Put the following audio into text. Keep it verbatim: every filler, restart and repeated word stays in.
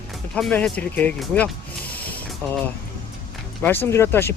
판매해 드릴 계획이고요. 어, 말씀드렸다시피.